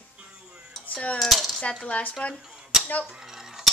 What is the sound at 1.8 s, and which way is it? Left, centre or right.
Speech, left.